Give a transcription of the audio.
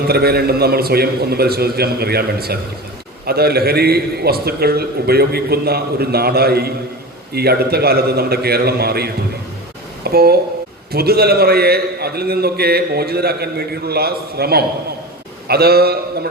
എത്ര പേരുണ്ടെന്ന് നമ്മൾ സ്വയം ഒന്ന് പരിശോധിച്ച് നമുക്കറിയാൻ വേണ്ടി സാധിക്കും. അത് ലഹരി വസ്തുക്കൾ ഉപയോഗിക്കുന്ന ഒരു നാടായി ഈ അടുത്ത കാലത്ത് നമ്മുടെ കേരളം മാറിയിട്ടുണ്ട്. അപ്പോൾ പുതുതലമുറയെ അതിൽ നിന്നൊക്കെ മോചിതരാക്കാൻ വേണ്ടിയിട്ടുള്ള ശ്രമം അത് നമ്മുടെ.